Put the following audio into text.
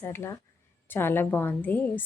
అలా చాలా బాగుంది.